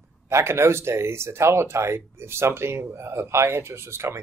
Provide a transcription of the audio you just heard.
Back in those days, the teletype, if something of high interest was coming